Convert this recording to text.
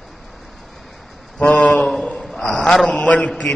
په هر ملک کې.